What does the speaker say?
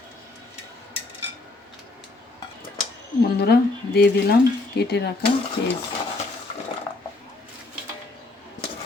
বন্ধুরা, দিয়ে দিলাম কেটে রাখা পেঁয়াজ।